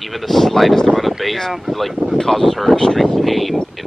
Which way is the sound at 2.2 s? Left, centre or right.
Centre.